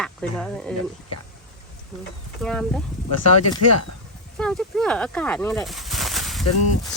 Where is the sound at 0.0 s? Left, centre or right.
Centre.